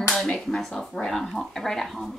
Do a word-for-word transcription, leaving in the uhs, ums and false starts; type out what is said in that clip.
I'm really making myself right on home, right at home.